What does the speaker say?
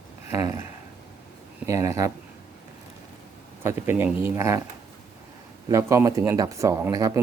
เนี่ยนะครับ ก็จะเป็นอย่างนี้นะฮะ แล้วก็มาถึงอันดับ2นะครับ